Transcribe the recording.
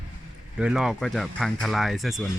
โดยรอบก็จะพังทลายซะส่วน